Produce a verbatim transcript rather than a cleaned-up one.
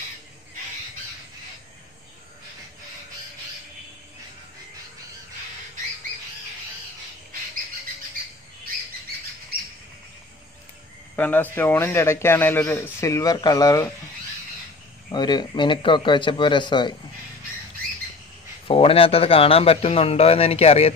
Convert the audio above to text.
ഇപ്പം ആ സ്റ്റോണിന്റെ ഇടയ്ക്കാണേലൊരു silver colour ഒരു മിനുക്കമൊക്കെ വെച്ചപ്പോൾ രസമായി. ഫോണിനകത്തത് കാണാൻ പറ്റുന്നുണ്ടോ എന്ന് എനിക്കറിയ.